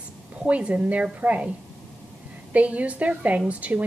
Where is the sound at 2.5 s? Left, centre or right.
Centre.